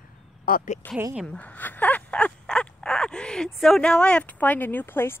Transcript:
Up it came. So now I have to find a new place.